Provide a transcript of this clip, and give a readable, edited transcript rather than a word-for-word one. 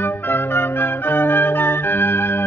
(no speech)